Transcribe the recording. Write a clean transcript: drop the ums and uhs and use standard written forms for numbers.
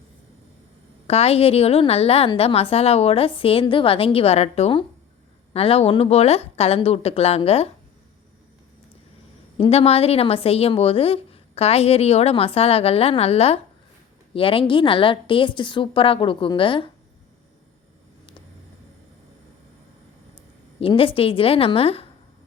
காய்கறிகளும் நல்லா அந்த மசாலாவோடு சேர்ந்து வதங்கி வரட்டும். நல்லா ஒன்று போல் கலந்து விட்டுக்கலாங்க. இந்த மாதிரி நம்ம செய்யும்போது காய்கறியோட மசாலாக்கள்லாம் நல்லா இறங்கி நல்லா டேஸ்ட்டு சூப்பராக கொடுக்குங்க. இந்த ஸ்டேஜில் நம்ம